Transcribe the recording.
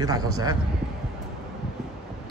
幾大嚿石？